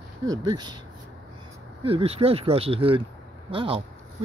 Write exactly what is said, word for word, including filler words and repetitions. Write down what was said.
There's a big, there's a big scratch across his hood. Wow.